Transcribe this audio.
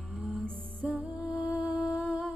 Asa.